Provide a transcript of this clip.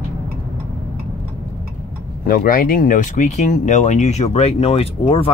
No grinding, no squeaking, no unusual brake noise or